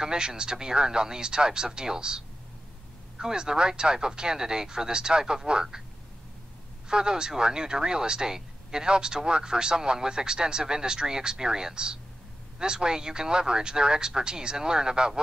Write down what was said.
Commissions to be earned on these types of deals. Who is the right type of candidate for this type of work? For those who are new to real estate, it helps to work for someone with extensive industry experience. This way you can leverage their expertise and learn about what